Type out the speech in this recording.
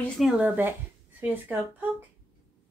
We just need a little bit. So we just go poke.